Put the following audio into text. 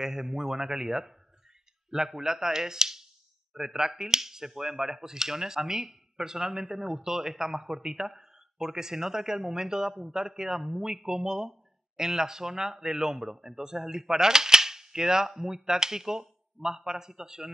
Es de muy buena calidad. La culata es retráctil, se puede en varias posiciones. A mí personalmente me gustó esta más cortita porque se nota que al momento de apuntar queda muy cómodo en la zona del hombro. Entonces al disparar queda muy táctico, más para situaciones.